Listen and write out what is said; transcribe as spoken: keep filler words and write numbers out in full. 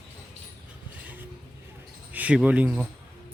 শিবলিঙ্গ।